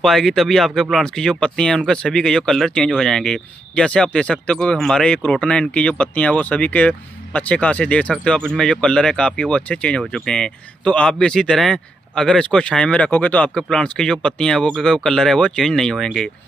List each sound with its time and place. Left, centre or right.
0.0 s speech: centre
3.7 s speech: left
5.7 s speech: left
8.2 s speech: left
9.5 s speech: left
10.1 s speech: centre
13.1 s speech: left
13.6 s speech: left
14.8 s speech: centre